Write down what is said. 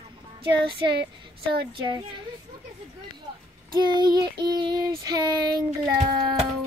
Soldier, soldier, do your ears hang low?